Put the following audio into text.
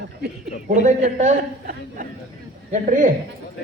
ಕುಡ್ದೈತಿ ಎಟ್ಟ? ಎಟ್ರಿ?